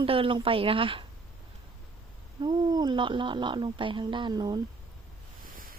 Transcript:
เดินลงไปอีกนะคะ นู่นเลาะเลาะเลาะลงไปทางด้านโน้น